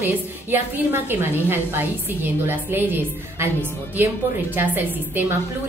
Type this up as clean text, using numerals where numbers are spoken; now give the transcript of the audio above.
Y afirma que maneja el país siguiendo las leyes. Al mismo tiempo rechaza el sistema